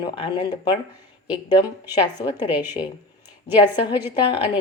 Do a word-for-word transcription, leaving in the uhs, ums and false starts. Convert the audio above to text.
આનંદ પણ એકદમ શાશ્વત રહેશે. જ્યાં સહજતા અને.